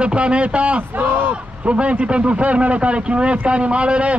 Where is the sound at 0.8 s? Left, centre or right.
Right.